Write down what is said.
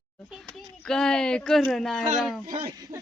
काय कर नाही राव.